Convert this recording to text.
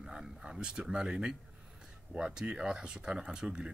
u isticmaalaynay. Waa tii aad xasuutaan waxaan soo gelin.